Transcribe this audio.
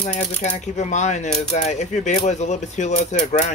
Thing you have to kind of keep in mind is that if your Beyblade is a little bit too low to the ground,